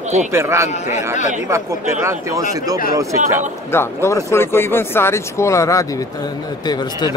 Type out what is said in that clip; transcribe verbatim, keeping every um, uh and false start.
Kooperante, a kad ima kooperante, on se dobro osjeća. Da, dobro, koliko Ivan Sarić škola radi te vrste.